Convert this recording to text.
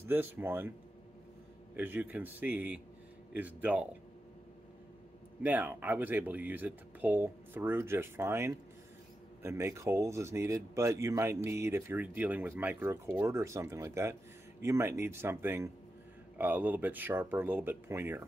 This one, as you can see, is dull. Now, I was able to use it to pull through just fine and make holes as needed, but you might need, if you're dealing with microcord or something like that, you might need something a little bit sharper, a little bit pointier.